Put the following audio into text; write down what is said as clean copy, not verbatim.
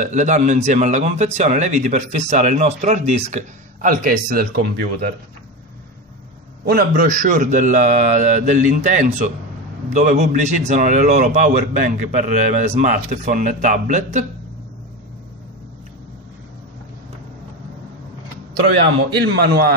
Le danno insieme alla confezione le viti per fissare il nostro hard disk al case del computer. Una brochure dell'Intenso dove pubblicizzano le loro power bank per smartphone e tablet. Troviamo il manuale.